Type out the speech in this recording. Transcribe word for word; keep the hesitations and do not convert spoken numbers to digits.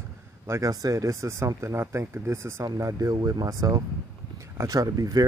Like I said, this is something I think this is something I deal with myself. I try to be very